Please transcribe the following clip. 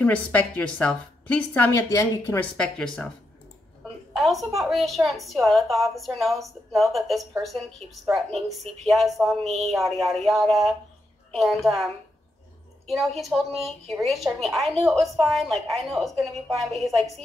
Respect yourself. Please tell me at the end you can respect yourself. I also got reassurance too. I let the officer know that this person keeps threatening CPS on me, yada, yada, yada. And, you know, he told me, he reassured me. I knew it was fine. Like, I knew it was going to be fine. But he's like,